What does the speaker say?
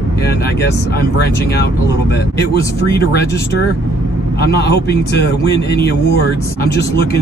And I guess I'm branching out a little bit. It was free to register. I'm not hoping to win any awards. I'm just looking